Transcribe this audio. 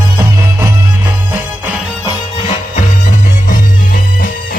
(no speech)